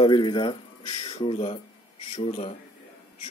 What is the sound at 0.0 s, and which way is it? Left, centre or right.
Speech, centre.